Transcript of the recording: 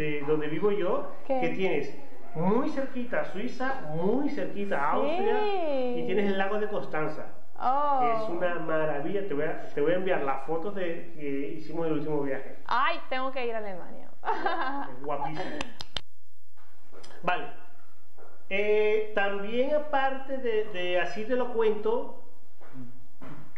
Donde vivo yo, ¿Qué? Que tienes muy cerquita a Suiza, muy cerquita a Austria, y tienes el lago de Constanza. Oh. Es una maravilla. Te voy a enviar las fotos de que hicimos el último viaje. Ay, tengo que ir a Alemania. Es guapísimo. Vale. También aparte de Así te lo cuento,